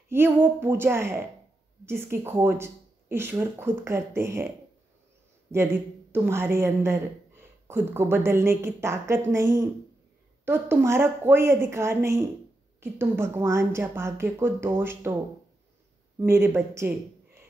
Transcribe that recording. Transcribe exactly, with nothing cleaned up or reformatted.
ये वो पूजा है जिसकी खोज ईश्वर खुद करते हैं। यदि तुम्हारे अंदर खुद को बदलने की ताकत नहीं तो तुम्हारा कोई अधिकार नहीं कि तुम भगवान या भाग्य को दोष दो। मेरे बच्चे।